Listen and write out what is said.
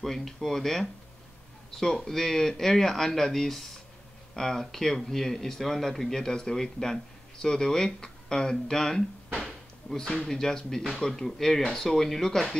0.4 there. So the area under this curve here is the one that we get as the work done. So the work done will simply just be equal to area. So when you look at